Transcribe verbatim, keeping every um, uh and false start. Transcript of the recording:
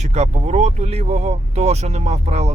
Повороту лівого, того, що нема в правилах.